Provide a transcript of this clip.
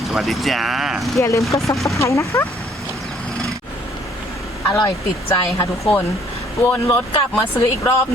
สวัสดีจ้า อย่าลืมกด subscribe นะคะ อร่อยติดใจค่ะทุกคน วนรถกลับมาซื้ออีกรอบ